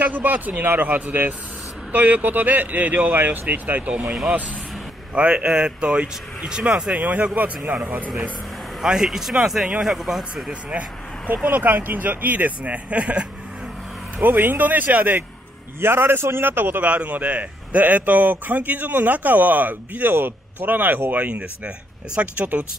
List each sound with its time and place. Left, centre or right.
0.0 s speech: right
5.1 s speech: right
7.0 s speech: right
8.8 s speech: centre
10.7 s a sound: right
11.4 s speech: right
14.1 s speech: right
15.8 s a man's voice: right
16.8 s speech: right